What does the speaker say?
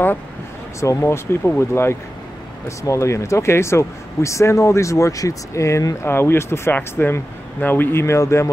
So most people would like a smaller unit. Okay, so we send all these worksheets in. We used to fax them. Now we email them.